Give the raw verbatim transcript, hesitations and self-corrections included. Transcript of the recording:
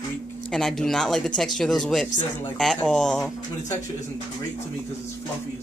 And I do not like the texture of those whips Yeah, she doesn't like the at texture. all. I mean, the texture isn't great to me because it's fluffy.